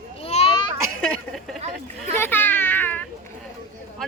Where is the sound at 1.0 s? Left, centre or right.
Centre.